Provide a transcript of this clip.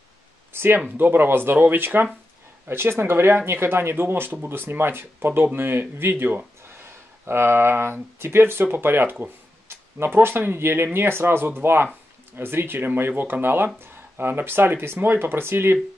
Всем доброго здоровичка. Честно говоря, никогда не думал, что буду снимать подобные видео. Теперь все по порядку. На прошлой неделе мне сразу два зрителя моего канала написали письмо и попросили.